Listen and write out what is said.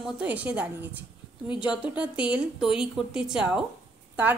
মতো এসে দাঁড়িয়েছে। তুমি যতটা তেল তৈরি করতে চাও তার।